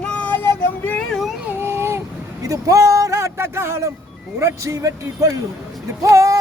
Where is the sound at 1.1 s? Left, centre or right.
Centre.